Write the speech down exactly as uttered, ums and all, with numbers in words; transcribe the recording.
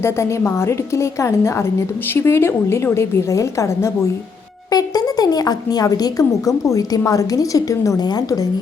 തന്നെ മാറിടുക്കിലേക്കാണെന്ന് അറിഞ്ഞതും ശിവയുടെ ഉള്ളിലൂടെ വിറയൽ കടന്നുപോയി. പെട്ടെന്ന് തന്നെ അഗ്നി അവിടേക്ക് മുഖം പൂഴ്ത്തി മറുകിനു ചുറ്റും നുണയാൻ തുടങ്ങി.